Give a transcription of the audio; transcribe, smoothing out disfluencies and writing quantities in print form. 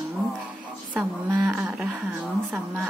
สัมมาอรหัง สัมมา